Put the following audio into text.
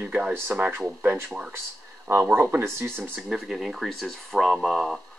You guys some actual benchmarks. We're hoping to see some significant increases from